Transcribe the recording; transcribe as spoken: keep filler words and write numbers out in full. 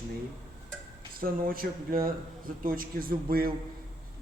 Станочок для заточки зубил.